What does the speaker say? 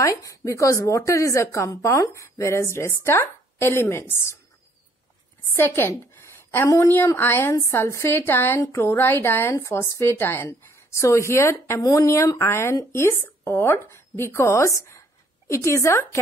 Why? Because water is a compound, whereas rest are elements. Second, ammonium ion, sulphate ion, chloride ion, phosphate ion. So here ammonium ion is odd because it is a